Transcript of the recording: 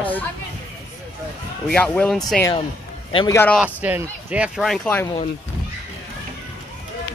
We got Will and Sam, and we got Austin. JF try and climb one.